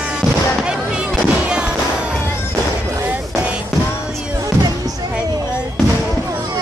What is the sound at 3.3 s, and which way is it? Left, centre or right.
Music, centre.